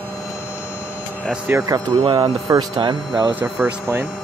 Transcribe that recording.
That's the aircraft that we went on the first time. That was our first plane.